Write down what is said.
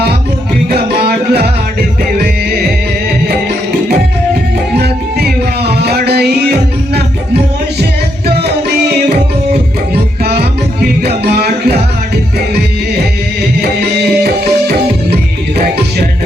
ముఖాముఖిగా మాట్లాడితివే. నత్తివాడైయున్న మోషేతో నీవు ముఖాముఖిగా మాట్లాడితివే. నీ రక్షణ.